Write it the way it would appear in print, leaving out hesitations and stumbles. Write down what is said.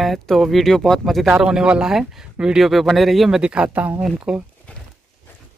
तो वीडियो बहुत मज़ेदार होने वाला है, वीडियो पे बने रहिए, मैं दिखाता हूँ उनको।